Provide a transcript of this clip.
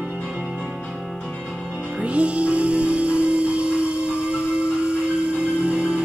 Breathe.